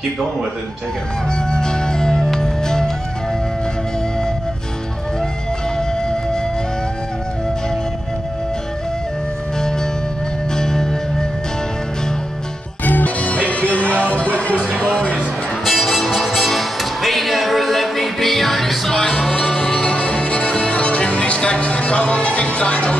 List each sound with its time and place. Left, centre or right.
1.3 s music: centre
5.8 s music: centre
10.5 s music: centre
12.8 s music: left
15.6 s music: centre
18.9 s music: centre
19.9 s music: left